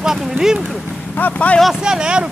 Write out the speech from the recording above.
4mm, rapaz, eu acelero.